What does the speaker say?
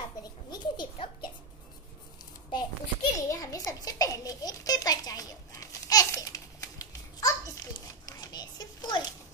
आपको दिखाऊंगी कि टेप टॉप कैसे। उसके लिए हमें सबसे पहले एक पेपर चाहिए होगा, ऐसे। अब इस पेपर को हमें ऐसे फोल्ड।